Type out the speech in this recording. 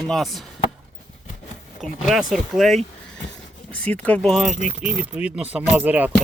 У нас компресор, клей, сітка в багажник і відповідно сама зарядка.